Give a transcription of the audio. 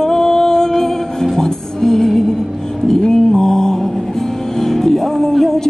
還是意外？有你有。